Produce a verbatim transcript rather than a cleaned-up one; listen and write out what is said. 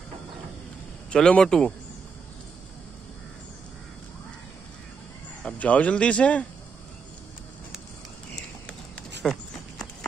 चलो मोटू, अब जाओ जल्दी से।